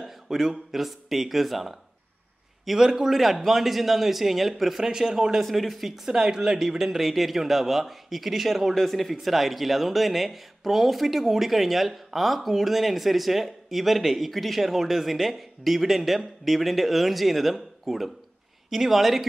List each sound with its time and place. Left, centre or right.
0.0 s speech: centre
2.8 s speech: centre
3.1 s speech: centre
4.8 s speech: centre
5.4 s speech: centre